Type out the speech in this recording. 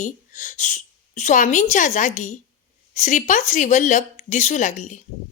स्वामींच्या जागी श्रीपाद श्रीवल्लभ दिसू लागले.